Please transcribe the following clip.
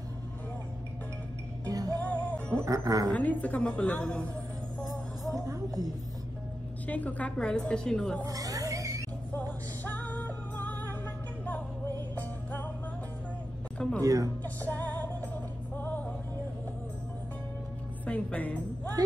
Yeah. Oh, uh-uh. I need to come up a little more. She ain't gonna copyright us because she knows us. Come on. Yeah. Sing, fan.